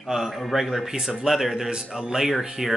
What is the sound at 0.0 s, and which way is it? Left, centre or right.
Speech, centre.